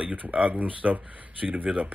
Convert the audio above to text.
YouTube algorithm stuff, so you get the videos.